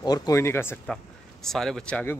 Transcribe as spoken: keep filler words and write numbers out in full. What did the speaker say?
और कोई नहीं कर सकता। सारे बच्चे आगे।